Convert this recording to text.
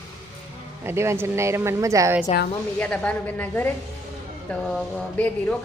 આ દેવાંશને રમવાની મજા આવે છે. આ મમ્મી ગયા હતા ભાનુબેનના ઘરે, તો 2 દી રોકા.